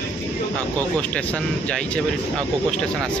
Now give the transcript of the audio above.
ଆଉ କେଉଁ କେଉଁ ଷ୍ଟେସନ୍ ଯାଇଛି ଏବେ ଆଉ କେଉଁ କେଉଁ ଷ୍ଟେସନ୍ ଆସିବ।